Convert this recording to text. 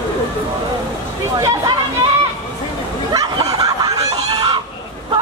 진짜 사랑해!